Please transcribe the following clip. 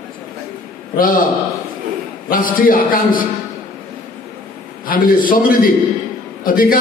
र राष्ट्रिय आकांक्षा, हामीले समृद्धि अधिकार।